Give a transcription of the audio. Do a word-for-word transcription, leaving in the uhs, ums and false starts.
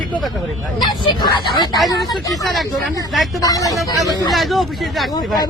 শিক্ষকতা করি ভাই। না, শিক্ষকতা আমি primary school teacher একজন, আমি দায়িত্ব পালন কাগজ তুলে আজও অফিসে আসছি ভাই।